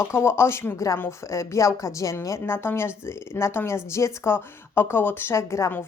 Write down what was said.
Około 8 gramów białka dziennie, natomiast dziecko około 3 gramów.